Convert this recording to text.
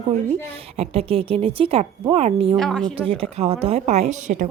করিনি, একটা কেক এনেছি, কাটবো, আর নিয়ম মতো যেটা খাওয়াতে হয় পায়েস সেটা।